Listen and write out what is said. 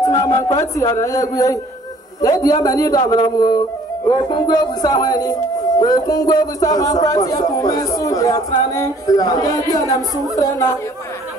Tena mankwa ti ana yɛ gue yi. Yɛdi amani dɔ amena mu o. Okungu ebusa ho ani. Okungu ebusa mankwa ti akuma so de atrane. Ɔda bi anam so frɛ na.